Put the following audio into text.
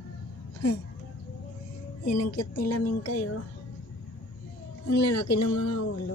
Yan ang cute nila, Mingkay, oh. Ang lalaki ng mga ulo.